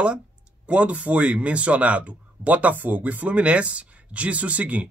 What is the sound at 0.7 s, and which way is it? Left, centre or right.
Speech, right.